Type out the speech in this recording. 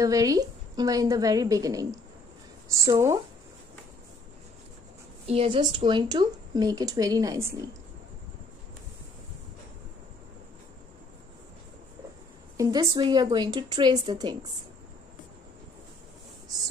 In the very beginning. So you are just going to make it very nicely. In this way you are going to trace the things.